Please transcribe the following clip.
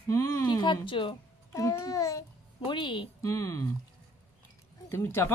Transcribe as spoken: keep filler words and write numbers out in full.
কি খাচ্ছ? মুড়ি। হুম, তুমি চাপা।